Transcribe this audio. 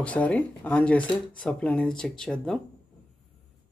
ఒకసారి ఆన్ చేసి సప్లై అనేది చెక్ చేద్దాం.